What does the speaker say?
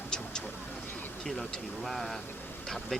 ชุมชน ที่เราถือว่าทำได้